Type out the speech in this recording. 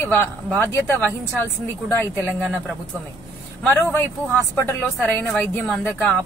బాధ్యత వహించాల్సింది కూడా ఈ తెలంగాణ ప్రభుత్వమే. మరోవైపు హాస్పిటల్లో సరైన వైద్యం అందక.